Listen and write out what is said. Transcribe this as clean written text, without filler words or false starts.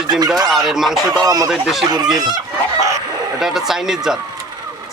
ডিম দেয়। আর এর মাংসটাও আমাদের দেশি মুরগির, এটা একটা চাইনিজ জাত।